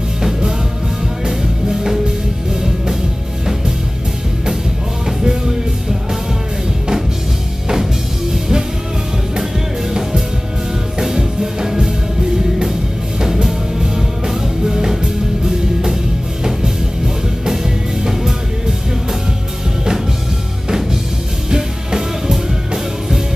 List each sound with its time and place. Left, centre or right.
1.2 s music: centre
5.0 s music: centre
7.6 s music: centre
9.4 s music: centre
13.3 s music: centre
17.5 s music: centre
21.5 s music: centre